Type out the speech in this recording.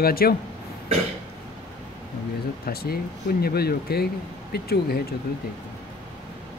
가죠? 여기에서 다시 꽃잎을 이렇게 삐쭉하게 해줘도 되고.